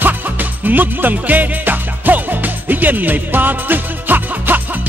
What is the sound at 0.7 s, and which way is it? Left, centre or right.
Music, right.